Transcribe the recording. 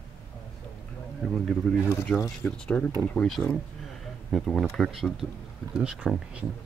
You want to get a video here for Josh? Get it started. 127. You got the winner picks the disc from some.